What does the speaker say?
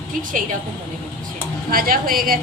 ঠিক সেই রকম মনে হচ্ছে। ভাজা হয়ে গেছে।